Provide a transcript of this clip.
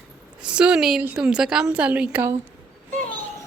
सुनील, तुमचं काम चालू आहे का हो?